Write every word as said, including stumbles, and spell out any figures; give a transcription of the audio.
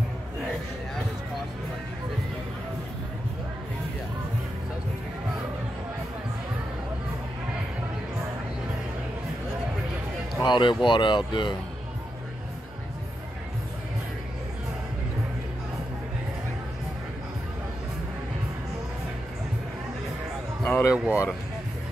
All that water out there. All that water.